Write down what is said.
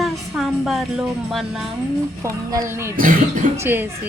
సాంబార్లో మనం పొంగల్ని డిప్ చేసి.